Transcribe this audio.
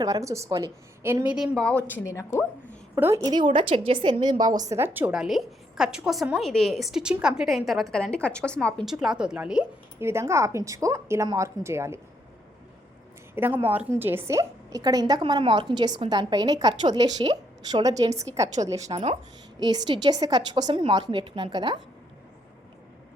వరకు చూసుకోవాలి. 8.25 వచ్చింది నాకు. ఇప్పుడు ఇది కూడా చెక్ చేస్తే 8.25 వస్తుందా చూడాలి. ఖర్చు కోసము ఇది స్టిచ్చింగ్ కంప్లీట్ అయిన తర్వాత కదండి, ఖర్చు కోసం హాఫ్ ఇంచు cloth వదలాలి. ఈ విధంగా హాఫ్ ఇంచుకు ఇలా మార్కింగ్ చేయాలి. ఈ విధంగా మార్కింగ్ చేసి ఇక్కడ ఇందాక మనం మార్కింగ్ చేసుకున్న దానిపైన ఈ ఖర్చు వదిలేసి షోల్డర్ జాయింట్స్కి ఖర్చు వదిలేసినాను. ఈ స్టిచ్ చేసే ఖర్చు కోసం మార్కింగ్ పెట్టుకున్నాను కదా.